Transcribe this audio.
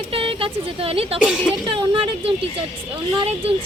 ডিরেক্টরের কাছে যেতে হয়নি, তখন ডিরেক্টর অন্য আরেকজন টিচার, অন্য আরেকজন।